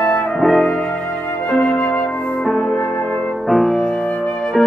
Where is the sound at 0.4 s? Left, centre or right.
Centre.